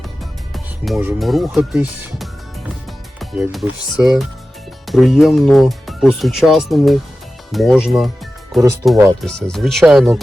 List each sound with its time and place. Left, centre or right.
0.9 s speech: centre